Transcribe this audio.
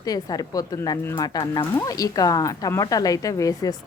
సరిపోతుందన్నమాట అన్నము. ఇక టమోటాలు అయితే.